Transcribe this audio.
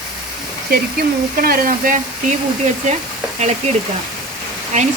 ശരിക്കും മൂക്കണ വരെ നമുക്ക് തീ കൂട്ടി വെച്ച് ഇളക്കിയെടുക്കാം. അതിന്.